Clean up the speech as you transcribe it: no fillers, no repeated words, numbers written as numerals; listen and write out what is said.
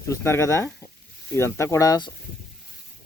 చూస్తున్నారు కదా, ఇదంతా కూడా.